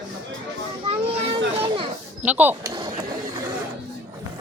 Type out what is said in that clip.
नको.